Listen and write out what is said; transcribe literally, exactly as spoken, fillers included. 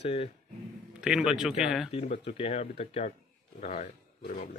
से तीन बच्चों के हैं। तीन बच्चों के हैं। अभी तक क्या रहा है पूरे मामले?